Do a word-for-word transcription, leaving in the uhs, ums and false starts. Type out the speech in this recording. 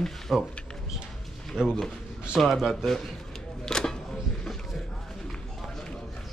Oh, there we go. Sorry about that.